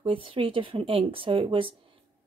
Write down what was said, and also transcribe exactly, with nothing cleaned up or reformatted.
with three different inks. So it was